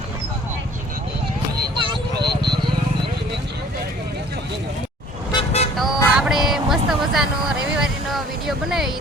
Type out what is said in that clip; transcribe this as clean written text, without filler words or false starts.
તો આપણે મસ્ત મજાનો રવિવારીનો વિડીયો બનાવી.